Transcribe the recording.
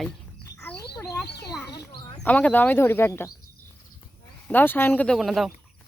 আমি পড়ে যাচ্ছিলাম। আমাকে দাও, আমি ধরি ব্যাগটা। দাও, সায়নকে দেবো না, দাও।